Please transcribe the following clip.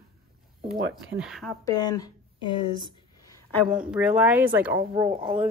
What can happen is I won't realize, like I'll roll all of